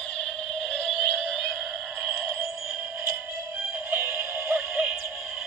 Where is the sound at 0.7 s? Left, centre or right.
Centre.